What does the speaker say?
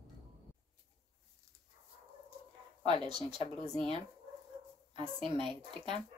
Olha, gente, a blusinha assimétrica.